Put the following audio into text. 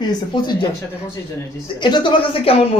হয়েছে 25 জন। একসাথে 25 জনের, জি স্যার। এটা তোমার কাছে কেমন?